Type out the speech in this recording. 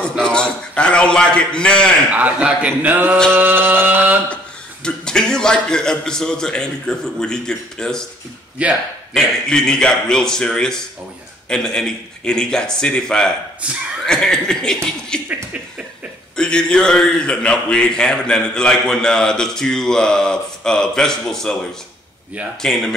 No, I don't like it none. I like it none. Do you like the episodes of Andy Griffith when he get pissed? Yeah. And then he got real serious. Oh yeah. And he got cityfied. You know, no, we ain't having that. Like when those two vegetable sellers came to